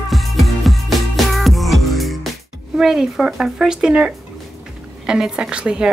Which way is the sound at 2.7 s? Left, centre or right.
Centre.